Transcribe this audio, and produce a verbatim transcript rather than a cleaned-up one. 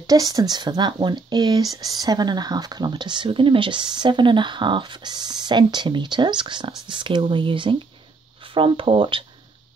Distance for that one is seven and a half kilometres. So we're going to measure seven and a half centimetres, because that's the scale we're using, from port.